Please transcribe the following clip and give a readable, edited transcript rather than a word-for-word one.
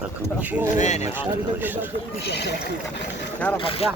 Takım 225 arkadaşlar.